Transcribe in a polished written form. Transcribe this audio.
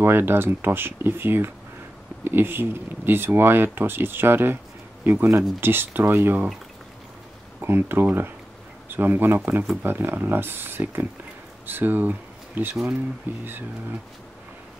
Wire doesn't touch. If you this wire touch each other, you're gonna destroy your controller. So I'm gonna connect the button at last second. So this one is.